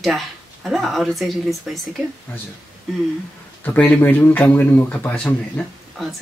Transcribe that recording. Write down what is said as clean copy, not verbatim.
होला, अरू चाहिँ रिलिज भइसक्यो। हजुर, तपाईँले मैले पनि काम गर्ने मौका पाएछौँ नि, होइन? हजुर।